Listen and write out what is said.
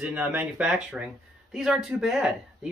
In manufacturing, these aren't too bad.